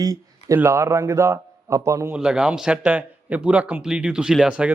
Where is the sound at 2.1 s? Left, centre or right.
Centre.